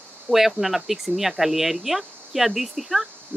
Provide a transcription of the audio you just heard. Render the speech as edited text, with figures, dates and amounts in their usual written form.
που έχουν αναπτύξει μια καλλιέργεια και αντίστοιχα.